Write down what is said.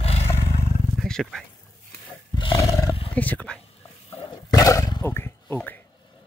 Hey, Sugar Pie. Hey, Sugar Pie. Okay, okay.